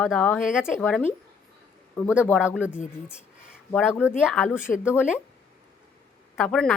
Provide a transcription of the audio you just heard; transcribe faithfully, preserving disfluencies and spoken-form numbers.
দেওয়া হয়ে গেছে। এবার আমি ওর মধ্যে বড়াগুলো দিয়ে দিয়েছি। বড়াগুলো দিয়ে আলু সেদ্ধ হলে তারপরে।